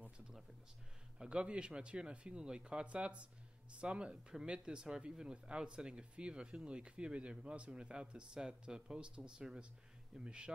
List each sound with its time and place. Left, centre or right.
1.1 s speech: centre